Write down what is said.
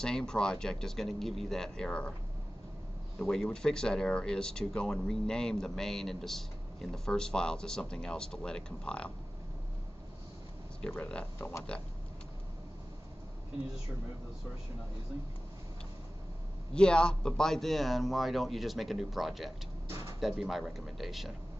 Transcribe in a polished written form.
Same project is going to give you that error. The way you would fix that error is to go and rename the main in the first file to something else to let it compile. Let's get rid of that. Don't want that. Can you just remove the source you're not using? Yeah, but by then, why don't you just make a new project? That'd be my recommendation.